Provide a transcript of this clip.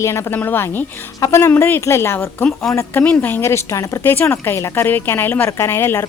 അപ്പോൾ നമ്മൾ വാങ്ങി. അപ്പോൾ നമ്മുടെ വീട്ടിലെല്ലാവർക്കും ഉണക്കമീൻ ഭയങ്കര ഇഷ്ടമാണ്. പ്രത്യേകിച്ച് ഉണക്കയില കറി വെക്കാനായാലും വറുക്കാനായാലും എല്ലാവർക്കും.